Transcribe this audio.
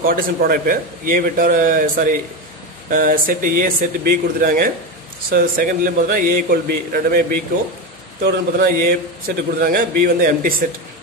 Cartesian product A vector, sorry, set A set B கொடுத்துட்டாங்க. So செகண்ட்லேயும் பார்த்தீங்கன்னா ஏ equal B, ரெண்டுமே பிக்கும். தேர்ட் பார்த்தீங்கன்னா ஏ செட்டு கொடுத்துட்டாங்க, பி வந்து எம்டி செட்.